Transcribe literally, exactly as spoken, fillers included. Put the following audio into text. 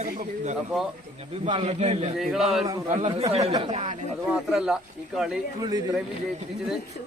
അപ്പോ വിജയികളാവർക്കും runners ആയവർക്കും. അത് മാത്രല്ല, ഈ കളി ഇത്രയും വിജയിപ്പിച്ചത്.